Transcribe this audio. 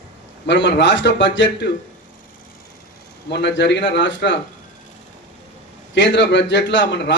మరి మన రాష్ట్ర బడ్జెట్ మొన్న జరిగిన రాష్ట్ర కేంద్ర బడ్జెట్లో మన.